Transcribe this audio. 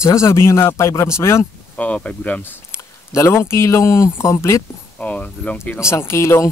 Sir, sabi nyo na 5 grams ba yun? Oo, 5 grams. 2 kilong complete? Oo, 2 kilong. 1 kilong.